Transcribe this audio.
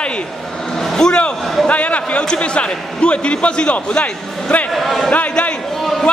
Dai, 1, dai, a raffica, non ci pensare. 2, ti riposi dopo, dai. 3, dai, dai.